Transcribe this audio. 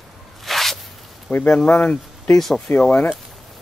We've been running diesel fuel in it.